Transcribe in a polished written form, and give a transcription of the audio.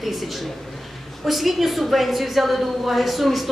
Тисячних. Освітню субвенцію взяли до уваги в сумі.